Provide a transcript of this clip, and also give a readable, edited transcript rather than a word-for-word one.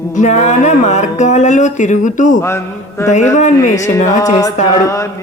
జ్ఞాన మార్గాలలో తిరుగుతూ దైవాన్వేషణ చేస్తాడు.